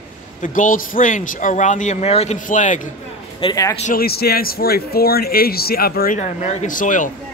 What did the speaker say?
The gold fringe around the American flag. It actually stands for a foreign agency operating on American soil.